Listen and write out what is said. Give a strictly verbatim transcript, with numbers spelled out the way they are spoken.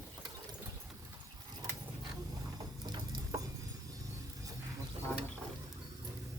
รถไฟ